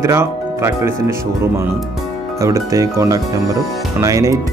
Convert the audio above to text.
ട്രാക്ടേഴ്സിന്റെ ഷോറൂമാണ്. അവിടുത്തെ contact number 98.